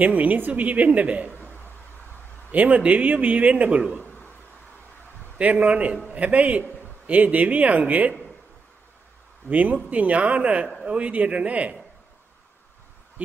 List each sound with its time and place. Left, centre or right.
0.0 s a woman's voice: right
1.3 s a sound: left
2.5 s a woman's voice: right
5.4 s speech: right
9.5 s a woman's voice: right